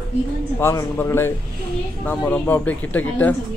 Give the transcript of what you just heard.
பாருங்கள் நண்பர்களே, நாம் ரொம்ப அப்படியே கிட்ட கிட்ட.